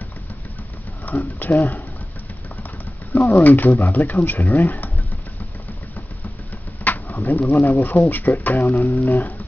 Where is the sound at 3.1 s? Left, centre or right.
Left.